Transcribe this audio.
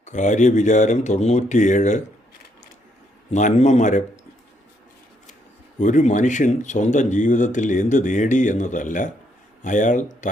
കാര്യവിചാരം 97. നന്മമരം. ഒരു മനുഷ്യൻ സ്വന്തം ജീവിതത്തിൽ എന്ത് നേടി എന്നതല്ല, അയാൾ.